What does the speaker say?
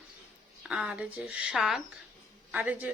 আর এই যে শাক, আর এই যে।